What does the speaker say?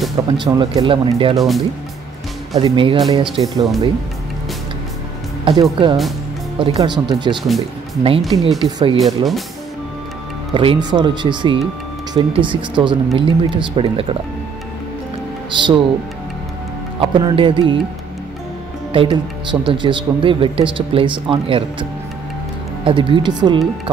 ప్రపంచంలోకెల్లా మన ఇండియాలో ఉంది. అది మేఘాలయ స్టేట్లో ఉంది. అది ఒక రికార్డ్ సొంతం చేసుకుంది. 1985 ఇయర్లో రెయిన్ఫాల్ వచ్చేసి 26,000 మిల్లీమీటర్స్ పడింది అక్కడ. సో అప్పటి నుండి అది టైటిల్ సొంతం చేసుకుంది, wettest place on earth. అది బ్యూటిఫుల్.